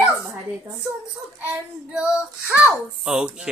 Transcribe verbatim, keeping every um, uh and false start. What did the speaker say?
Som Som and the house. Okay.